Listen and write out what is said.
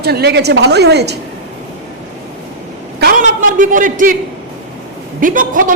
লেগেছে, ভালোই হয়েছে, কারণ আপনার বিপরীত টিম, বিপক্ষ।